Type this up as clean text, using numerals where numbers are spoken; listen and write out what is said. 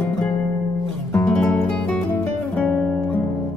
(no speech)